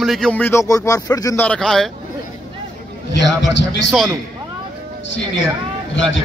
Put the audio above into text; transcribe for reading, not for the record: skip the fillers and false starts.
की उम्मीदों को एक बार फिर जिंदा रखा है। यहाँ पर 26 सोनू सीनियर राज्य।